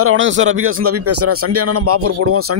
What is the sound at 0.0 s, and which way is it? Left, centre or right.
A man's voice, right.